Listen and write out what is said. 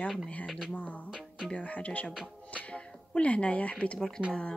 Mais هادوما يبيعوا حاجة شابه. ولا هنايا حبيت برك.